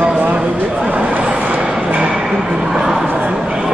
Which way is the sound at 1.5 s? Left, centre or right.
Right.